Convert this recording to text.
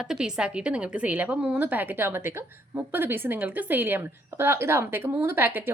10 പീസാക്കിയിട്ട് നിങ്ങൾക്ക് സെയിൽ ചെയ്യാം. അപ്പോൾ 3 പാക്കറ്റ് ആകുമ്പോഴത്തേക്കും 30 പീസ് നിങ്ങൾക്ക് സെയിൽ ചെയ്യാൻ പറ്റും. അപ്പോൾ ഇതാകുമ്പോഴത്തേക്കും 3 പാക്കറ്റ്.